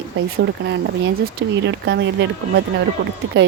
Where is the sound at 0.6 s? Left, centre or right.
Right.